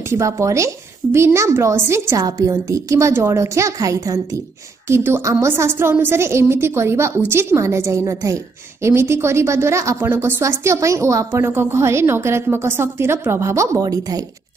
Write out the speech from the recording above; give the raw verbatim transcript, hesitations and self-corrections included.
ଉଠିବା ପରେ ବିନା ବ୍ରସରେ ଚା ପିଅନ୍ତି କିମ୍ବା ଜଳଖିଆ ଖାଇଥାନ୍ତି, କିନ୍ତୁ ଆମ ଶାସ୍ତ୍ର ଅନୁସାରେ ଏମିତି କରିବା ଉଚିତ ମାନାଯାଇନଥାଏ। ଏମିତି କରିବା ଦ୍ୱାରା ଆପଣଙ୍କ ସ୍ୱାସ୍ଥ୍ୟ ପାଇଁ ଓ ଆପଣଙ୍କ ଘରେ ନକାରାତ୍ମକ ଶକ୍ତିର ପ୍ରଭାବ ବଢ଼ିଥାଏ।